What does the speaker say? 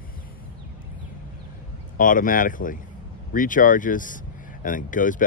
Automatically recharges and then goes back.